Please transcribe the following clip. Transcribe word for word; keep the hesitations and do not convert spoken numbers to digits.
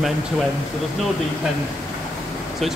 End to end, so there's no deep end. So it's